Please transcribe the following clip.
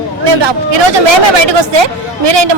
మేము రాము. ఈ రోజు మేమే బయటకు వస్తే మీరేంటి?